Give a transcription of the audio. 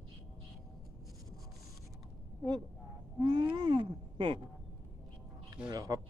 นี่แหละครับ